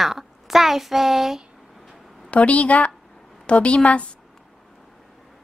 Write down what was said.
在飞。鳥が飛びます。